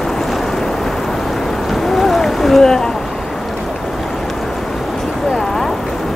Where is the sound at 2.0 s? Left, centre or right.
Centre.